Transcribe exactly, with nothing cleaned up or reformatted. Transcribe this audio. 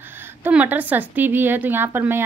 तो मटर सस्ती भी है। तो यहाँ पर मैं।